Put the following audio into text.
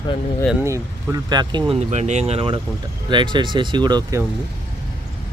అన్ని full packing ఉంది బండి, ఏం కనబడకుండా. రైట్ సైడ్ చేసి కూడా ఓకే ఉంది.